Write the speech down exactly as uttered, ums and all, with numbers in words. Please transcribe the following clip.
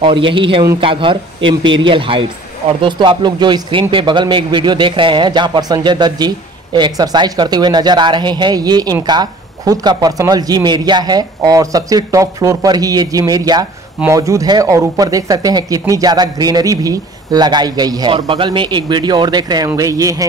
और यही है उनका घर इंपीरियल हाइट्स। और दोस्तों आप लोग जो स्क्रीन पे बगल में एक वीडियो देख रहे हैं जहां पर संजय दत्त जी एक्सरसाइज करते हुए नजर आ रहे हैं, ये इनका खुद का personal gym area है और सबसे टॉप फ्लोर पर ही ये जिम एरिया मौजूद है। और ऊपर देख सकते हैं कितनी ज़्यादा ग्रीनरी भी लगाई गई है। और बगल में एक वीडियो और देख रहे होंगे, ये है।